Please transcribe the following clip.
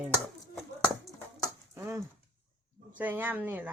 ใส่ย่ำนี่ล่ะ